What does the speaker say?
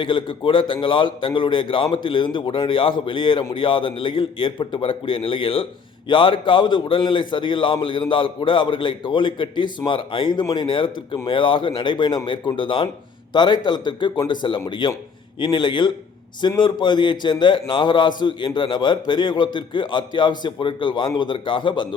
தேவைகளுக்கு கூட தங்களால் தங்களுடைய கிராமத்தில் இருந்து உடனடியாக வெளியேற முடியாத நிலையில் ஏற்பட்டு வரக்கூடிய நிலையில் யாருக்காவது உடல்நிலை சரியில்லாமல் இருந்தால் கூட அவர்களை டோலி கட்டி சுமார் 5 மணி நேரத்திற்கு மேலாக நடைபயணம் மேற்கொண்டுதான் தரைத்தளத்திற்கு கொண்டு செல்ல முடியும். இந்நிலையில் சின்னூர் பகுதியைச் சேர்ந்த நாகராசு என்ற நபர் பெரியகுளத்திற்கு அத்தியாவசிய பொருட்கள் வாங்குவதற்காக வந்துள்ளார்.